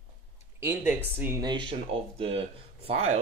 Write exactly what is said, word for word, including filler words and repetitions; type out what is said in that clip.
Indexation of the file.